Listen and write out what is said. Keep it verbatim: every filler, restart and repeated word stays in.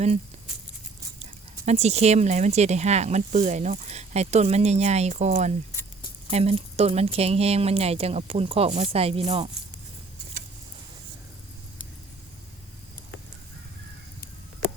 มัน มันสิเค็มแหละมันจะได้หากมันเปื่อยเนาะให้ต้นมันใหญ่ๆก่อน ให้มันต้นมันแข็งแรงมันใหญ่จังเอาปูนคอกมาใส่พี่น้อง